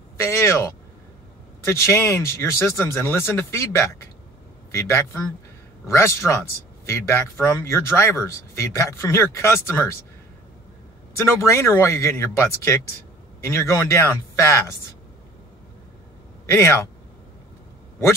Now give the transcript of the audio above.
Fail to change your systems and listen to feedback. Feedback from restaurants, feedback from your drivers, feedback from your customers. It's a no-brainer why you're getting your butts kicked and you're going down fast. Anyhow, what